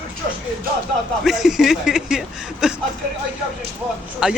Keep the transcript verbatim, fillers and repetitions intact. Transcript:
Що ж, да, да, да, хай. А скажи, а як же ж вам? Що А.